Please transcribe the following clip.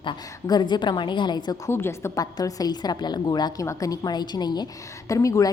गरजेप्रमाणे घालायचं. खूप जास्त पातळ सैलसर आपल्याला गोळा किंवा कणिक मळायची नाही आहे. तर मी गुळाची.